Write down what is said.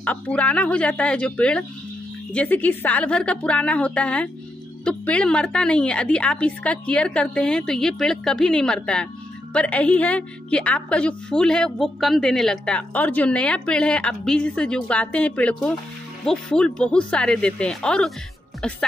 अब पुराना हो जाता है जो पेड़, जैसे कि साल भर का पुराना होता है तो पेड़ मरता नहीं है। यदि आप इसका केयर करते हैं तो ये पेड़ कभी नहीं मरता है। पर यही है कि आपका जो फूल है वो कम देने लगता है। और जो नया पेड़ है, आप बीज से जो उगाते हैं पेड़ को, वो फूल बहुत सारे देते हैं। और